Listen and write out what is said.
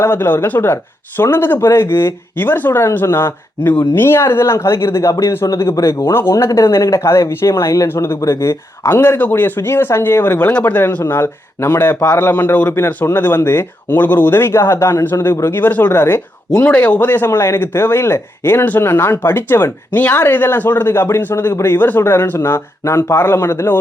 அலவத்துல அவர்கள் சொல்றார். சொன்னதுக்கு பிறகு இவர் சொல்றாருன்னு சொன்னா, நீ யார் இதெல்லாம் கதைக்கிறதுக்கு அப்படின்னு சொன்னதுக்கு பிறகு, உனக்கிட்ட இருந்து என்கிட்ட கதை விஷயமெல்லாம் இல்லைன்னு சொன்னதுக்கு பிறகு அங்க இருக்கக்கூடிய சுஜீவ சஞ்சய் அவர் விளங்கப்படுத்துறாருன்னு சொன்னால், நம்முடைய பாராளுமன்ற உறுப்பினர் சொன்னது வந்து உங்களுக்கு ஒரு உதவிக்காகத்தான் சொன்னதுக்கு பிறகு இவர் சொல்றாரு, உன்னுடைய உபதேசம் எல்லாம் எனக்கு தேவையில்லை, ஏன்னு சொன்னா நான் படிச்சவன், நீ யார் இதெல்லாம் சொல்றதுக்கு அப்படின்னு சொன்னதுக்கு பிறகு இவர் சொல்றாருன்னு சொன்னா, நான் பாராளுமன்றத்தில்.